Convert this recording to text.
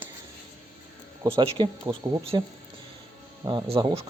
Кусачки, плоскогубці, заглушка.